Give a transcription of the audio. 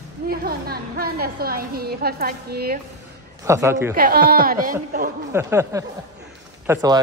你很难看的帅气，ภาษากี ภาษากี แกเออเด่นก็ That's why.